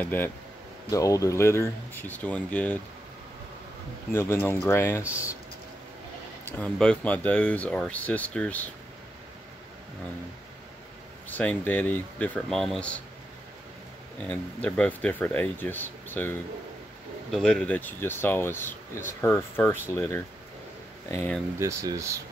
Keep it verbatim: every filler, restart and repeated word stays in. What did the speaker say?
That the older litter, she's doing good, nibbling on grass. Um, both my does are sisters, um, same daddy, different mamas, and they're both different ages. So the litter that you just saw is, is her first litter, and this is